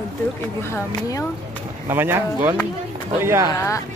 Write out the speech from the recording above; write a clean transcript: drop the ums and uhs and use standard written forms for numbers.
Untuk ibu hamil. Namanya Gon. Oh iya.